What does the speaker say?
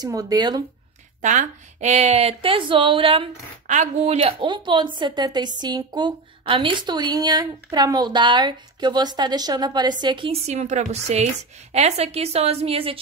Modelo, tá? Tesoura, agulha 1,75, a misturinha pra moldar, que eu vou estar deixando aparecer aqui em cima pra vocês. Essas aqui são as minhas.